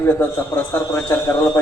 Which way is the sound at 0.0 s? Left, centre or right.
Left.